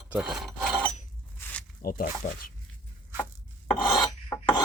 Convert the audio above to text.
Czekaj. O tak, patrz.